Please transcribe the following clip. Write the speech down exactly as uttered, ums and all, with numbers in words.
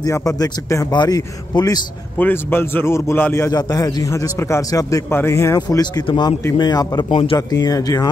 यहाँ पर देख सकते हैं भारी पुलिस पुलिस बल ज़रूर बुला लिया जाता है। जी हाँ, जिस प्रकार से आप देख पा रहे हैं पुलिस की तमाम टीमें यहाँ पर पहुँच जाती हैं। जी हाँ।